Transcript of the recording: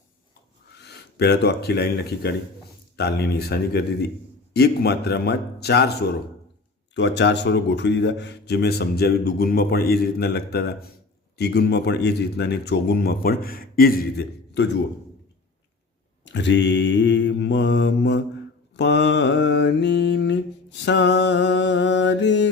પહેલાં તો આખી લાઈન લખી કાઢી, તાલની નિશાની કરી દીધી. એક માત્રામાં ચાર સ્વરો, તો આ ચાર સ્વરો ગોઠવી દીધા, જે મેં સમજાવ્યું. દુગુણમાં પણ એ જ રીતના લખતા હતા, ત્રિગુણમાં પણ એ જ રીતના અને ચોગુણમાં પણ એ જ રીતે. તો જુઓ, રે મ મ પ ની ની સા રે.